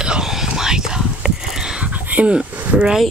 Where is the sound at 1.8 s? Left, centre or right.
Right.